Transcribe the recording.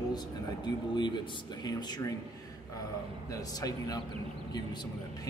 And I do believe it's the hamstring that is tightening up and giving you some of that pain.